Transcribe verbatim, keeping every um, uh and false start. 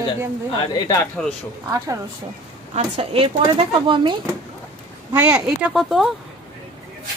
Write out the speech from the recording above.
আর এটা আঠারোশো। আঠারোশো। আচ্ছা, এরপরে দেখাবো আমি ভাইয়া, এটা কত?